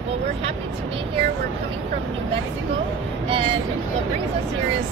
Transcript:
Well, we're happy to be here. We're coming from New Mexico, and what brings us here is